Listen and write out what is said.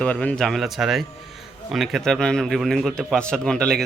পারবেন ঝামেলা ছাড়াই। অনেক ক্ষেত্রে আপনার রিবন্ডিং করতে 5-7 ঘন্টা লেগে।